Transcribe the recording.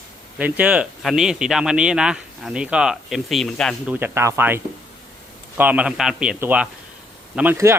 เรนเจอร์คันนี้สีดำคันนี้นะ อันนี้ก็ MC เหมือนกันดูจากตาไฟ ก็มาทำการเปลี่ยนตัว น้ำมันเครื่อง